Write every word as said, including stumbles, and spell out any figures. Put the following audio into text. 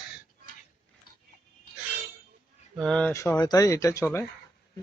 সহায়তায় এটা চলে।